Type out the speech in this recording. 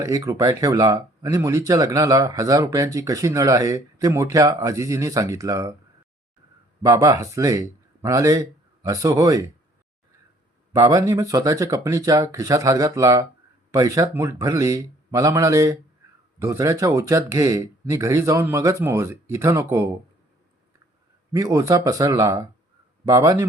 1 रुपया ठेवला आणि मुलीच्या लग्नाला 1000 रुपयांची कशी नड आहे ते मोठ्या आजीजींनी सांगितलं. बाबा हसले, म्हणाले, असं होय. बाबांनी मग स्वतःच्या कपनीच्या खिशात हात घातला, पैशात मूठ भरली. मला म्हणाले, धोतऱ्याच्या ओच्यात घे नि घरी जाऊन मगच मोज, इथं नको. मी ओचा पसरला. बाबांनी.